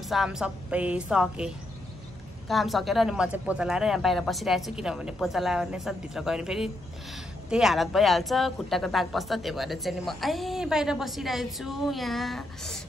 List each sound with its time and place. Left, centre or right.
0.1 s a woman's voice: centre